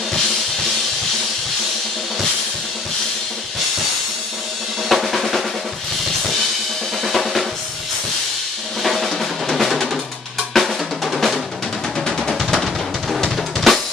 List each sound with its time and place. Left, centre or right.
4.8 s drum: centre
7.0 s drum kit: centre
8.8 s drum: centre